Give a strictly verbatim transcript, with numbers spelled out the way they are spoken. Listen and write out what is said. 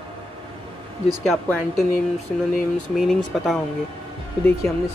जिसके आपको antonyms, synonyms, meanings पता होंगे। तो देखिए हमने।